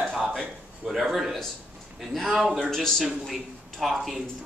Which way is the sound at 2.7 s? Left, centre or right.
Centre.